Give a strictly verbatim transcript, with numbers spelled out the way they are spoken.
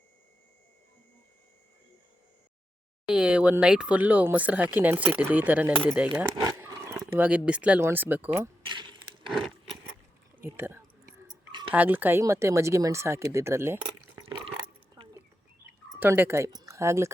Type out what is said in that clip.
ಒಂದು night full ಮೊಸರು ಹಾಕಿ ನೆನೆಸಿಟ್ಟಿದ್ದು, ಈ ಥರ ನೆಂದಿದೆ ಈಗ. ಇವಾಗ ಇದು ಬಿಸಿಲಲ್ಲಿ ಒಣಗಿಸ್ಬೇಕು. ಈ ಥರ ಹಾಗಲಕಾಯಿ ಮತ್ತು ಮಜ್ಜಿಗೆ ಮೆಣಸು ಹಾಕಿದ್ದು ಇದರಲ್ಲಿ, ತೊಂಡೆಕಾಯಿ, ಹಾಗಲಕಾಯಿ.